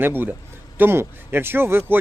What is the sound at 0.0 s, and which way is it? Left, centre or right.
Speech, right.